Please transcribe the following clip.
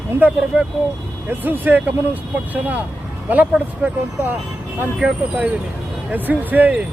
ಮುಂದೆ ಬರಬೇಕು. SUCI communist ಪಕ್ಷನ ಬಲಪಡಿಸಬೇಕು ಅಂತ ನಾನು ಕೇಳ್ಕೊತಾ ಇದ್ದೀನಿ. SUCI.